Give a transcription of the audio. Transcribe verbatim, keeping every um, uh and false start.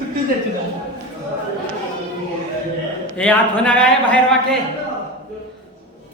हे आत होणार आहे बाहेर वाके.